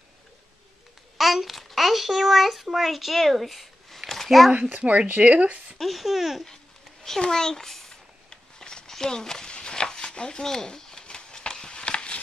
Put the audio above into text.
And he wants more juice. He wants more juice? Mm-hmm. He likes drink like me.